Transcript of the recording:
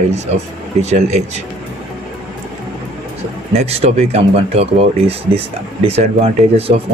Of digital age. So next topic I'm going to talk about is disadvantages of